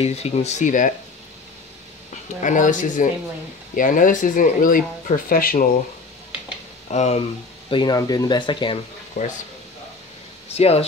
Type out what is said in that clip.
If you can see that. I know this isn't, yeah, I know this isn't really professional, but you know, I'm doing the best I can, of course. So yeah, let's